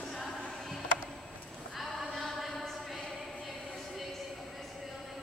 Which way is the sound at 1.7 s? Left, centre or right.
Centre.